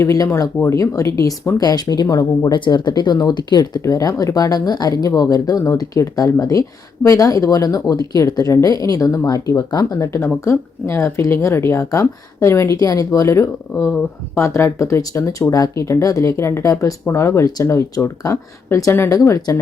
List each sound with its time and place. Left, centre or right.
0.0 s speech: left
2.6 s speech: left
3.8 s speech: left
9.9 s speech: left